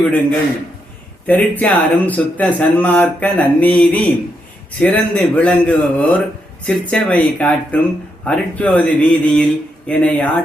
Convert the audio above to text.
விடுங்கள். திருச்சாரும் சுத்த சன்மார்க்க நன்னீதி சிறந்து விளங்குவோர் சிற்சபை காட்டும் அருட்சோதி வீதியில் என்னை.